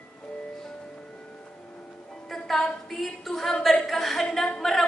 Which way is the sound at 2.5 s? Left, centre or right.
Centre.